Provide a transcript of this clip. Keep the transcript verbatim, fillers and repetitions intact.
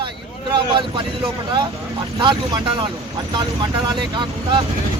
ఈ హుజురాబాద్ పరిధి లోపల పద్నాలుగు మండలాలు, పద్నాలుగు మండలాలే కాకుండా.